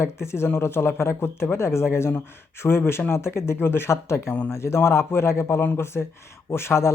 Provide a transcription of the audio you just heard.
রাখতেছি যেন ওরা চলাফেরা করতে পারে, এক জায়গায় যেন শুয়ে বসে না থাকে। দেখি ওদের স্বাদটা কেমন হয়। যেহেতু আমার আপু এর আগে পালন করছে, ও স্বাদ।